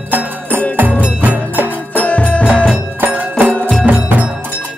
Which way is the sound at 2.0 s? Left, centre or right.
Left.